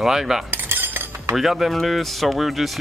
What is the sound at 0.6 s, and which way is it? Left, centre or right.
Cutlery, right.